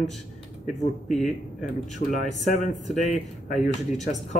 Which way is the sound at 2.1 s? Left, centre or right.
Left.